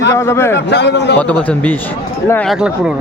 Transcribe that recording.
কত বলছেন? 20? না, 1 লাখ 15।